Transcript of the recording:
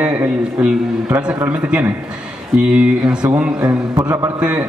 El realce que realmente tiene. Y por otra parte,